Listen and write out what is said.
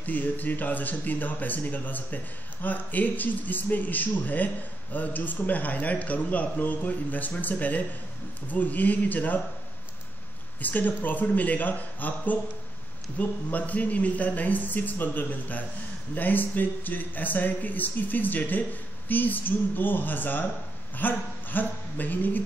3 transaction, 3 दफ़ा पैसे निकलवा सकते हैं। हाँ, एक चीज़ इसमें इशू है जो उसको मैं हाईलाइट करूँगा आप लोगों को इन्वेस्टमेंट से पहले, वो ये है कि जनाब इसका जो प्रॉफिट मिलेगा आपको वो मंथली नहीं मिलता है, ना ही 6 मंथ में मिलता है, ना ही इसमें ऐसा है कि इसकी फिक्स डेट है 30 जून 2000, हर महीने की।